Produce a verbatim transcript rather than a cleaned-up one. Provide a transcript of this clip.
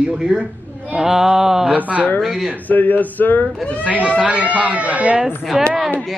Deal here? Oh. Yes, sir. Bring it in. Say yes, sir. That's the same as signing a contract. Yes, sir.